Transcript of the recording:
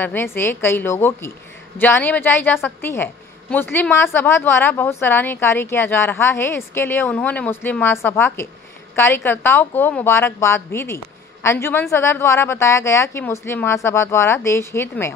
करने से कई लोगों की जानें बचाई जा सकती है। मुस्लिम महासभा द्वारा बहुत सराहनीय कार्य किया जा रहा है। इसके लिए उन्होंने मुस्लिम महासभा के कार्यकर्ताओं को मुबारकबाद भी दी। अंजुमन सदर द्वारा बताया गया कि मुस्लिम महासभा द्वारा देश हित में।